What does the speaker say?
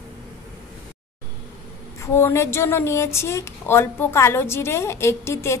ফোড়নের জন্য নিয়েছি অল্প কালো জিরে, একটি।